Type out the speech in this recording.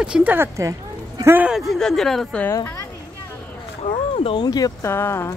진짜 같아. 진짜인 줄 알았어요. 너무 귀엽다.